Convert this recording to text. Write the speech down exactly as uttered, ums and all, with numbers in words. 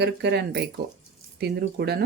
ಕರ್ಕರ್ ಅನ್ಬೇಕು ತಿಂದರೂ ಕೂಡ.